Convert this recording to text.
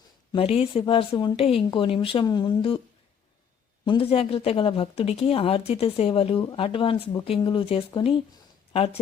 మరీ సిఫార్సు ఉంటే ఇంకో నిమిషం ముందు జాగ్రత్త గల భక్తుడికి ఆర్జిత సేవలు, అడ్వాన్స్ బుకింగులు చేసుకుని.